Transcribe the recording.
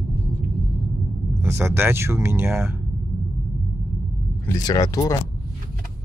Задача у меня литература.